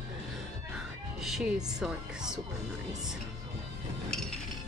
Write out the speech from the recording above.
She's like super nice.